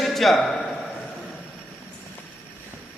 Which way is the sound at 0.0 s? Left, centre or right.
Centre.